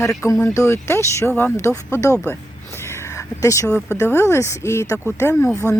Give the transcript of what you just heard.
Рекомендують те, що вам до вподоби. Те, що ви подивились, і таку тему вони.